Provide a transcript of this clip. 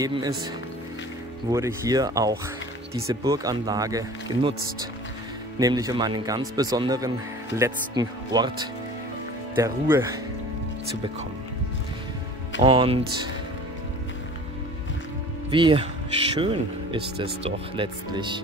Ist, wurde hier auch diese Burganlage genutzt, nämlich um einen ganz besonderen letzten Ort der Ruhe zu bekommen. Und wie schön ist es doch letztlich.